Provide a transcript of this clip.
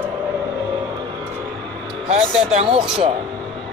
هه، دده‌نه اوخشار.